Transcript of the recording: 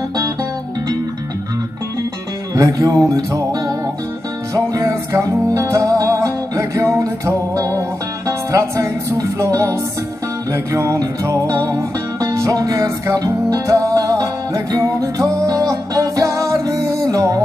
Legiony to żołnierska nuta, legiony to straceńców los, legiony to żołnierska buta, legiony to ofiarny los.